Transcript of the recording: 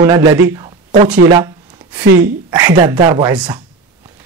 الذي قتل في أحداث دار بوعزة.